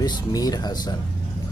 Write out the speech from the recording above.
Mir Hasan.